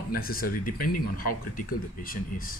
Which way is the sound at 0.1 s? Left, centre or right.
Left.